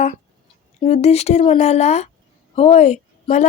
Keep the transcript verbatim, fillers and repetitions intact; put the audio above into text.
युधिष्ठिर म्हणाला, होय, मला.